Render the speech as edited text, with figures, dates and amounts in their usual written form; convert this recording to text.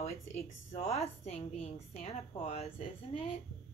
It's exhausting being Santa Paws, isn't it?